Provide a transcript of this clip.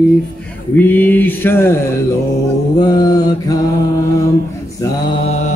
We shall overcome.